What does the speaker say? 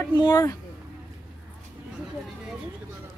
More.